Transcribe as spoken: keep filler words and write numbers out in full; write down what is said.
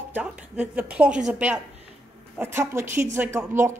Up. The, the plot is about a couple of kids that got locked.